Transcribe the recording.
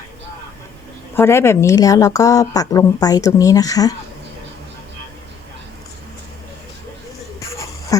พอได้แบบนี้แล้วเราก็ปักลงไปตรงนี้นะคะ ปั